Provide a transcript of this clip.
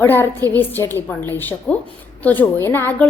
18થી 20 જેટલી પણ લઈ શકો. તો જુઓ, એના આગળ.